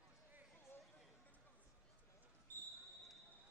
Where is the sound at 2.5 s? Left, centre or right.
Left.